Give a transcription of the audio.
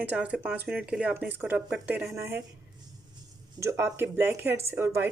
4 से 5 मिनट के लिए आपने इसको रब करते रहना है। जो आपके ब्लैक हेड्स और वाइट।